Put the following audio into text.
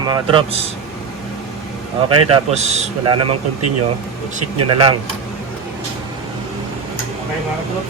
Mga drops. Okay, tapos wala namang continue, exit nyo na lang. Okay mga drops.